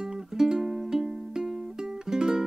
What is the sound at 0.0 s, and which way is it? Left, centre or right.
Music, centre.